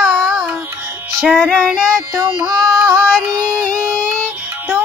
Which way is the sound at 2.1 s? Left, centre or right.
Right.